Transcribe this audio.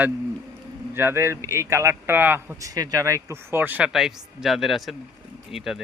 যাদের এই কালারটা হচ্ছে, যারা একটু ফর্সা টাইপস যাদের আছে, এটা।